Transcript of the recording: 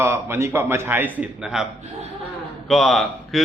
วันนี้ก็มาใช้สิทธิ์นะครับ ก็คือ